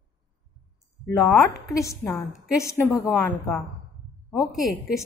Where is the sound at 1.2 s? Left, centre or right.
Centre.